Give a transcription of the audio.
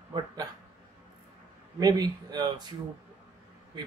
But maybe a few people.